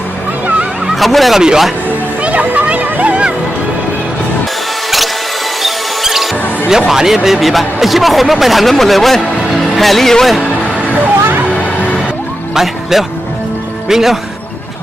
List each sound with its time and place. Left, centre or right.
0.9 s speech: centre
1.4 s speech: centre
2.2 s music: right
5.6 s mouse: centre
6.7 s a man's voice: centre
12.5 s speech: centre